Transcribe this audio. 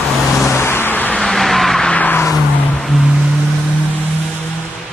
(no speech)